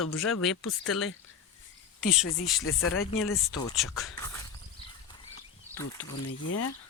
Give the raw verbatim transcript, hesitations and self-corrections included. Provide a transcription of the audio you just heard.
Вже випустили ті, що зійшли, середній листочок. Тут вони є.